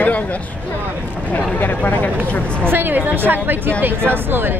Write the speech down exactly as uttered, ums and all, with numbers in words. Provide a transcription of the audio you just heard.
So anyways, I'm shocked by two things, how slow it is.